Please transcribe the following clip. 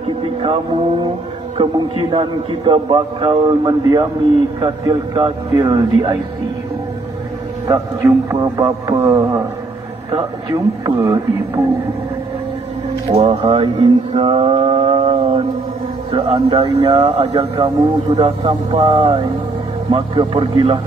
Menyakiti kamu, kemungkinan kita bakal mendiami katil-katil di ICU. Tak jumpa bapa, tak jumpa ibu. Wahai insan, seandainya ajal kamu sudah sampai, maka pergilah.